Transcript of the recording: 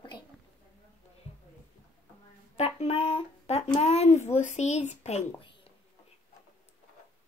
Okay. Batman versus Penguin.